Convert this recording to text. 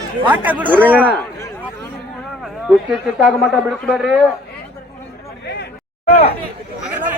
ಗುರುಗಳಣ್ಣ, ಕುಸ್ತಿ ಚಿಕ್ಕಾಗ ಮಠ ಬಿಡಿಸ್ಬೇಡ್ರಿ.